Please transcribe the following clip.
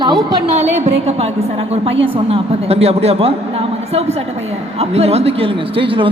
Love பண்ணாலே breakup ஆகுது sir. அங்க ஒரு பையன் சொன்னான் அப்பவே. தம்பி, அப்படியாப்பா? ஆமா, அந்த சிவப்பு சட்டை பையன். நீங்க வந்து கேளுங்க ஸ்டேஜ்ல.